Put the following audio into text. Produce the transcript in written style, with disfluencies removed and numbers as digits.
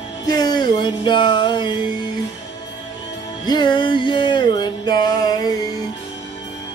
You and I. You and I.